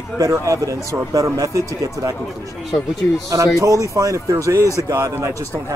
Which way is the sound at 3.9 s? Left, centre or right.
Right.